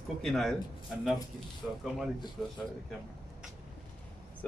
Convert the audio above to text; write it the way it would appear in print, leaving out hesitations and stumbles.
Cooking oil and napkin. So come a little closer to the camera. So.